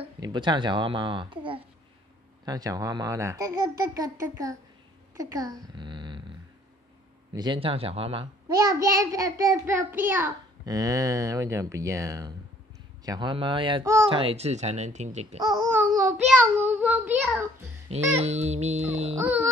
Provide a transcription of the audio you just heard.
你不唱小花猫啊？这个。唱小花猫的。这个。嗯，你先唱小花猫。不要，不要，不要，不要，不要，不要。嗯，为什么不要？小花猫要唱一次才能听这个。我不要，我不要。咪咪。